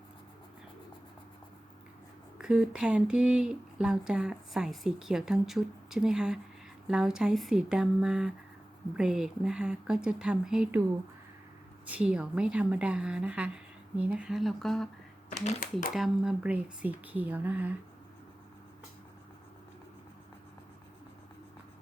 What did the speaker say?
คือแทนที่เราจะใส่สีเขียวทั้งชุดใช่ไหมคะ เราใช้สีดำมาเบรกนะคะ ก็จะทำให้ดู เฉี่ยวไม่ธรรมดานะคะ นี่นะคะเราก็ใช้สีดำมาเบรกสีเขียวนะคะ